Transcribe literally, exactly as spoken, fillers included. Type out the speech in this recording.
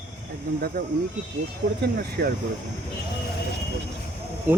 একদম দাদা, উনি কি পোস্ট করেছেন না শেয়ার করেছেন?